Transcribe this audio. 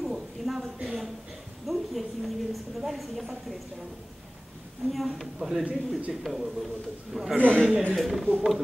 І нават тыя думкі, якія мне вельмі спадабаліся, я падкрэсліла. Мне Паглядзець бы цікава было, так сказать. Не, потым.